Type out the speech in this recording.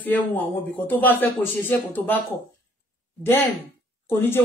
Fi ẹ̀wọ̀n àwọn ibìkan tó bá fẹ́ kó ṣe iṣẹ́ kan tó bá kọ̀, then kò ní jẹ́.